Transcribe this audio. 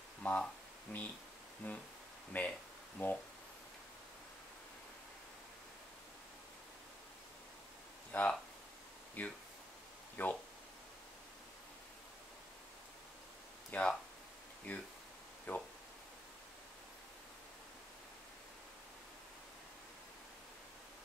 まみむめも。やゆよ。やゆよ。